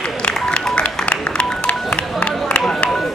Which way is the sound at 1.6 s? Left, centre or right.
Left.